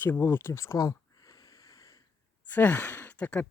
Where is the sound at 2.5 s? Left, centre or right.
Left.